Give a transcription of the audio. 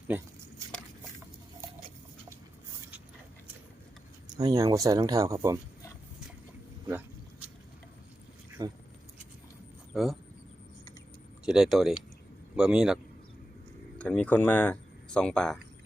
นี่ หอยย่างบ่ใส่รองเท้าครับผม นะ เออ สิได้โตดี บ่มีดอก คันมีคนมาส่องปลา